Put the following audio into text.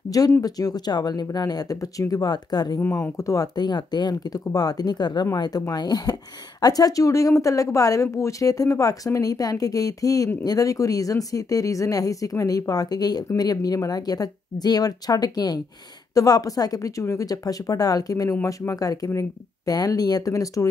जिन बच्चियों को चावल नहीं बनाने आते, बच्चियों की बात कर रही हूँ, माओं को तो आते ही आते हैं, उनकी तो कोई बात ही नहीं कर रहा, माएँ तो माएँ हैं। अच्छा, चूड़ियों के मतलब बारे में पूछ रहे थे, मैं पाकिस्तान में नहीं पहन के गई थी, ਇਹਦਾ ਵੀ ਕੋਈ ਰੀਜ਼ਨ ਸੀ ਤੇ ਰੀਜ਼ਨ ਇਹੀ ਸੀ कि मैं नहीं ਪਾ ਕੇ ਗਈ। मेरी अम्मी ने मना किया था, जेवर ਛੱਡ ਕੇ आई, तो वापस आके अपनी चूड़ियों को जफ्फा शफ्फा डाल के मैंने उम्मा शुम्मा करके मैंने पहन ली है। तो मैंने स्टोरी।